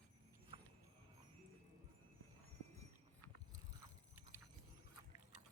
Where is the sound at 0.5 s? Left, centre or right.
Centre.